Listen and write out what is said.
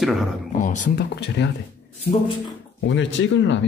하라는 거. 숨바꼭질 해야 돼. 숨바꼭질. 오늘 찍으려면.